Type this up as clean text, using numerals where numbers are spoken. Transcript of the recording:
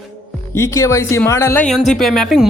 eKYC ಮಾಡಲ್ಲ, NCPI mapping.